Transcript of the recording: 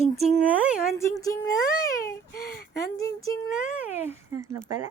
จริงๆเลย มันจริงๆเลย มันจริงๆเลย ลงไปละ